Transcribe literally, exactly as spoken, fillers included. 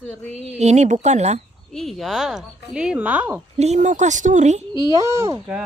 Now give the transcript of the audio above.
Ini bukanlah. Iya, limau. Limau kasturi? Iya.